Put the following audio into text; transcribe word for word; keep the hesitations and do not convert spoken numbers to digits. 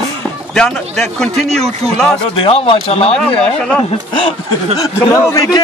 They, are not, they continue to last. They are, mashallah. Yeah, mashallah. The more we give.